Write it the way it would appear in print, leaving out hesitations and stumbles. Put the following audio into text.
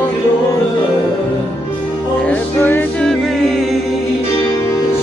Get older.